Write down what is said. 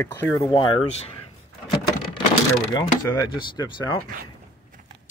Clear the wires. There we go. So that just steps out.